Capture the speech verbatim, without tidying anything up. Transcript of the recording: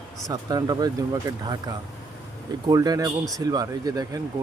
Sattar enterprise, new market, Dhaka. এই golden এবং silver, এই যে দেখেন।